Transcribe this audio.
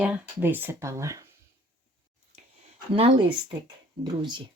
Я висипала. На листик, друзі.